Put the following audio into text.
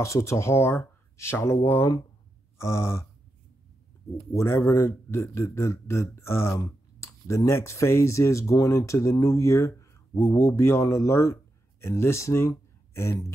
Also, Tahar, Shalom, whatever the next phase is going into the new year, we will be on alert and listening and